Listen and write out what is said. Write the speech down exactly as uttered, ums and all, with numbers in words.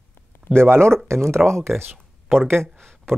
de valor en un trabajo que eso. ¿Por qué?